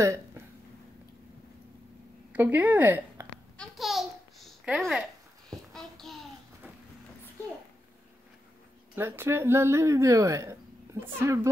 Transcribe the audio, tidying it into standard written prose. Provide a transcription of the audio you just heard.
Go get it. Okay. Get it. Okay. Let Lily do it. It's her.